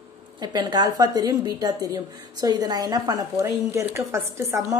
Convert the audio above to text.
இப்போ எனக்கு ஆல்ஃபா தெரியும், பீட்டா தெரியும். ஸோ இதை நான் என்ன பண்ண போகிறேன், இங்கே இருக்க ஃபஸ்ட்டு சம்.